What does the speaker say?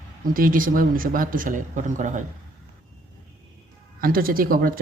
29 December 1972 সালে গঠন করা হয়। আন্তর্জাতিক অপরাধ।